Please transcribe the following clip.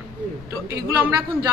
তো এগুলো আমরা এখন।